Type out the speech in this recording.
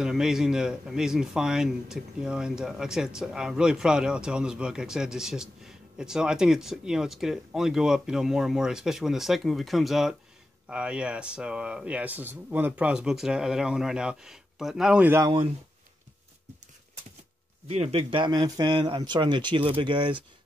An amazing find, to, you know, and like I said, I'm really proud to own this book. Like I said, it's just, I think it's, you know, it's gonna only go up, you know, more and more, especially when the second movie comes out. Yeah, so yeah, this is one of the proudest books that I own right now. But not only that one, being a big Batman fan, I'm starting to cheat a little bit, guys.